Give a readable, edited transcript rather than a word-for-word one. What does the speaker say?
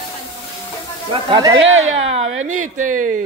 Cataleya, venite.